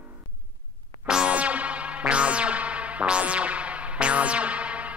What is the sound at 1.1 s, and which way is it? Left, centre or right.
Music, centre.